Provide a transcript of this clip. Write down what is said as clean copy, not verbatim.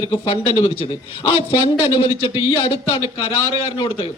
Fund അനുവദിച്ചത്. ആ fund അനുവദിച്ചിട്ട് ഈ അടുത്താണ് കരാറുകാരന് കൊടുത്തത്.